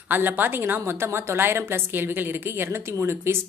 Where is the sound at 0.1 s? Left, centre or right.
Right.